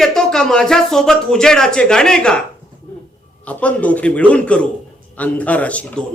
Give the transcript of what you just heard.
येतो का माझ्या सोबत उजेडाचे गाणे गा? आपण दोघे मिळून करू अंधाराशी दोन.